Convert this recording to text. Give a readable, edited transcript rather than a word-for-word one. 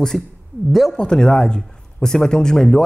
Você der oportunidade, você vai ter um dos melhores.